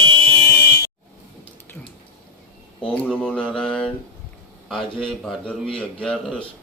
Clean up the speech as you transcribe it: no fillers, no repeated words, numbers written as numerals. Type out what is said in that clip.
ઓમ નમો નારાયણ. આજે ભાદરવી અગિયારસ.